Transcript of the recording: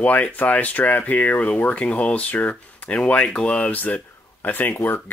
White thigh strap here with a working holster and white gloves that I think work